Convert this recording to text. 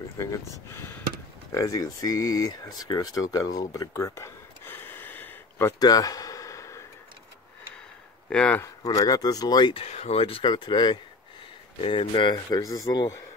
Everything. It's, as you can see, the screw still got a little bit of grip. But yeah, when I got this light, well, I just got it today, and there's this little